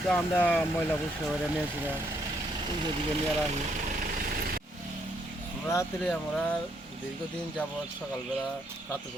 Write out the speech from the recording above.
তো আমরা ময়লা পরিষ্কার করে নিয়েছি, ওই দিকে নিয়ে রাখি। আমরা তেলিয়ামুড়া দীর্ঘদিন যাবৎ সকালবেলা প্রাতঃ।